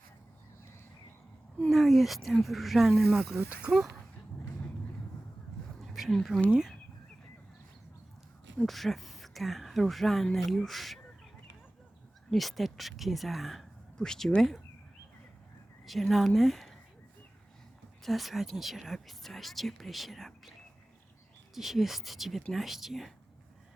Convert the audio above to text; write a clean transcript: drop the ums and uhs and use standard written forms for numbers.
No, jestem w różanym ogródku w Schönbrunnie. Drzewka różane już listeczki zapuściły. Zielone. Coraz ładniej się robi, coraz cieplej się robi. Dziś jest 19.